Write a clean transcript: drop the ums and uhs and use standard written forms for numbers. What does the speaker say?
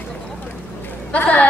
まずは。